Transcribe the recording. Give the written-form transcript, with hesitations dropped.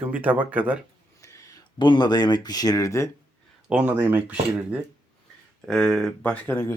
Bir tabak kadar. Bununla da yemek pişirirdi. Onunla da yemek pişirirdi. Başka ne